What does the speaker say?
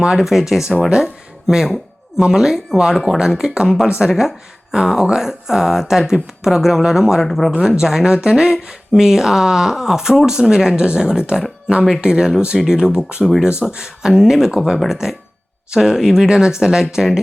Modify చేసేవాడే మేము. మమ్మల్ని వాడుకోవడానికి కంపల్సరిగా ఒక థెరపీ ప్రోగ్రాంలోనో మరొకటి ప్రోగ్రాంలో జాయిన్ అవుతేనే మీ ఆ ఫ్రూట్స్ని మీరు ఎంజాయ్ చేయగలుగుతారు. నా మెటీరియల్, సీడీలు, బుక్స్, వీడియోస్ అన్నీ మీకు ఉపయోగపడతాయి. సో ఈ వీడియో నచ్చితే లైక్ చేయండి.